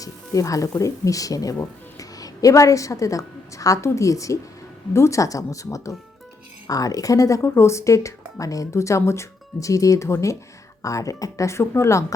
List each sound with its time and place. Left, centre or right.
0.0 s a woman's voice: left
7.4 s a woman's voice: left